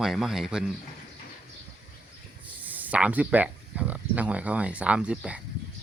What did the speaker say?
อยมาให้เพิ่น38ครับนายฮ้อยเขาให้38